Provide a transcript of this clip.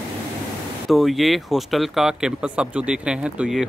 तो ये हॉस्टल का कैंपस आप जो देख रहे हैं, तो ये